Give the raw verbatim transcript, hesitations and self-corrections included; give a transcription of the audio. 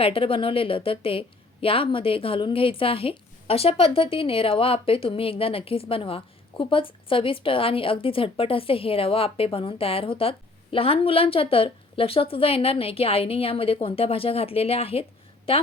Batter बनवलेलं तर ते यामध्ये घालून घ्यायचं आहे. अशा पद्धतीने रवा आप्पे तुम्ही एकदा नक्कीच बनवा. खूपच चविष्ट आणि अगदी झटपट असे हे रवा आप्पे बनवून तयार होतात. लहान मुलांच्या तर लक्षातसुद्धा येणार नाही की आईने यामध्ये कोणत्या भाज्या घातलेल्या आहेत. त्या.